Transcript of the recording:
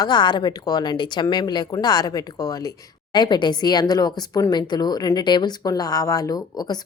బాగా ఆరబెట్టుకోవాలండి, చెమ్మేమి లేకుండా ఆరబెట్టుకోవాలి. కడాయి పెట్టేసి అందులో 1 స్పూన్ మెంతులు, 2 టేబుల్ స్పూన్ల ఆవాలు, 1